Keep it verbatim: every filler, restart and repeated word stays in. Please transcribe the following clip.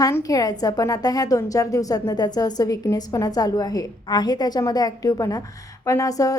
छान खेळायचा, पण आता ह्या दोन चार दिवसातनं त्याचं असं विकनेसपणा चालू आहे. आहे त्याच्यामध्ये ॲक्टिव्हपणा, पण असं.